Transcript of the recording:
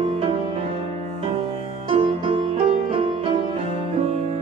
(no speech)